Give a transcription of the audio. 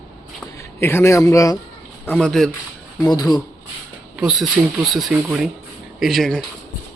এখানে আমরা আমাদের মধু প্রসেসিং করি এই জায়গায়।